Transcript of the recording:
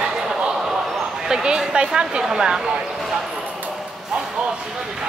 第三節係咪啊？